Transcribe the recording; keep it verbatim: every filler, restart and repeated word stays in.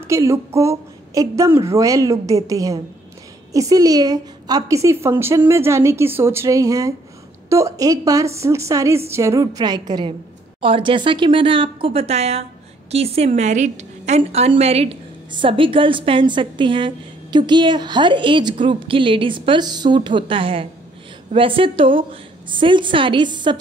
आपके लुक को एकदम रॉयल लुक देती हैं। इसीलिए आप किसी फंक्शन में जाने की सोच रही हैं तो एक बार सिल्क साड़ीज़ ज़रूर ट्राई करें। और जैसा कि मैंने आपको बताया कि इसे married and unmarried सभी गर्ल्स पहन सकती हैं, क्योंकि ये हर एज ग्रुप की लेडीज़ पर सूट होता है। वैसे तो सिल्क साड़ी सब।